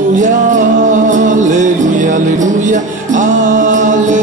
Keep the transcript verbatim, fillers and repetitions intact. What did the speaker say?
Alleluia, alleluia, alleluia.